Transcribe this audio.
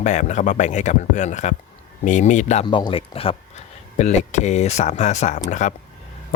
แบบนะครับมาแบ่งให้กับเพื่อนๆนะครับ มีมีดด้ามบ้องเหล็กนะครับ เป็นเหล็ก K353 นะครับ